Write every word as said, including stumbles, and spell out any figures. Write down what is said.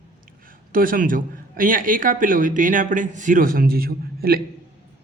તો સમજો, અહીંયા એક આપેલો હોય તો એને આપણે ઝીરો સમજીશું, એટલે.